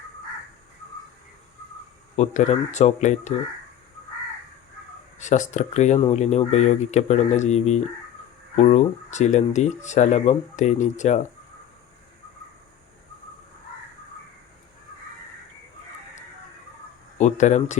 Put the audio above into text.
ഉത്തരം ചോക്ലേറ്റ്. ശസ്ത്രക്രിയ നൂലിന് ഉപയോഗിക്കപ്പെടുന്ന ജീവി? പുഴു, ചിലന്തി, ശലഭം, തേനീച്ച. ഉത്തരം.